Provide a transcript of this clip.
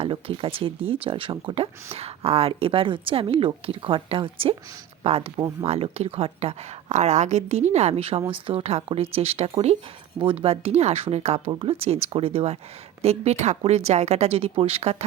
লক্ষ্মীর কাছে দিই জলশঙ্খটা। আর এবার হচ্ছে আমি লক্ষ্মীর ঘরটা হচ্ছে পাতবো, মা লক্ষ্মীর ঘরটা। আর আগের দিনই না আমি সমস্ত ঠাকুরের চেষ্টা করি বুধবার দিনই আসনের কাপড়গুলো চেঞ্জ করে দেওয়ার। দেখবে ঠাকুরের জায়গাটা যদি পরিষ্কার